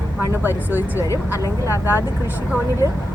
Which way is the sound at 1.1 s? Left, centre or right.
Left.